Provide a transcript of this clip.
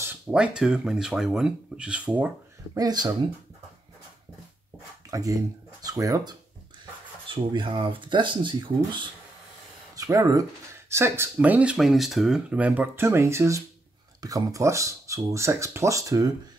Y2 minus y1, which is 4, minus 7, again squared. So we have the distance equals square root 6 minus minus 2. Remember, two minuses become a plus, so 6 plus 2